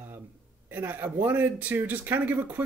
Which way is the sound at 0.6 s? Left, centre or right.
Right.